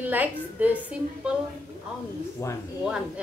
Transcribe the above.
Likes the simple one. One.